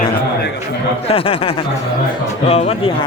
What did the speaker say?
นะครับ สร้างรายได้ต่อ วันที่